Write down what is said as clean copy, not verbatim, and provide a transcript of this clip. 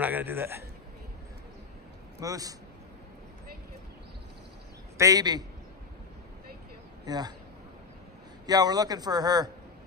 Not gonna do that. Moose. Thank you. Baby. Thank you. Yeah. Yeah, we're looking for her.